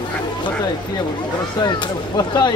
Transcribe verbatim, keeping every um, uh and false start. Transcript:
Хватает хлеба, бросает, хватает.